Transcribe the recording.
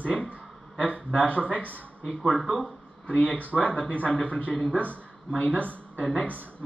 Same, f dash of x equal to 3x square, that means I am differentiating this, minus 10x.